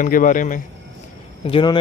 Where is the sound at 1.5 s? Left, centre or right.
Centre.